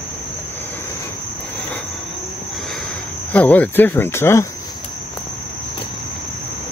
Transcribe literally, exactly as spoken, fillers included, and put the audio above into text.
Oh, what a difference, huh?